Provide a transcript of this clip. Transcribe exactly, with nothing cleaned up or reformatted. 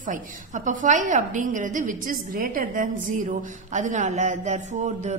Five. அப்போ five அப்படிங்கிறது which is greater than zero. அதனால therefore the